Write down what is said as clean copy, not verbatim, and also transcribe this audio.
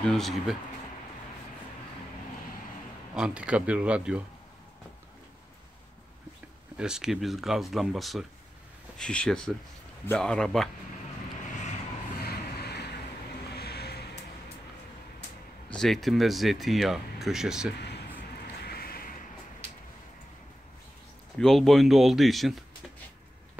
Gördüğünüz gibi antika bir radyo, eski bir gaz lambası şişesi ve araba. Zeytin ve zeytinyağı köşesi. Yol boyunda olduğu için.